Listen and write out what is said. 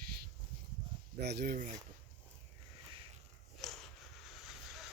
বেড়া জোরে বেড়া একটু।